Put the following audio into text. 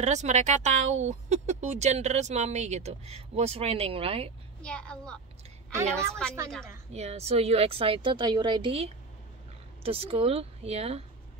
Terus mereka tahu hujan deras, Mami, gitu. Was raining, right? Yeah, a lot. And there was thunder. Yeah. So you excited? Are you ready to school? Yeah.